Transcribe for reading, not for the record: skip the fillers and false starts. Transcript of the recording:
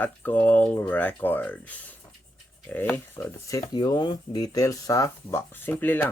Call Records. Okay, so that's it yung details sa box. Simple lang.